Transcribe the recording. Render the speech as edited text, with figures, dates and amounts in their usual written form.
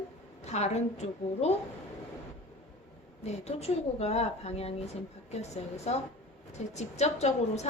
다른 쪽으로 네, 토출구가 방향이 지금 바뀌었어요. 그래서 직접적으로.